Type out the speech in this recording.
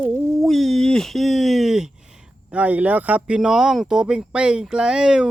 ย ได้อีกแล้วครับพี่น้องตัวเป้งๆอีกแล้ว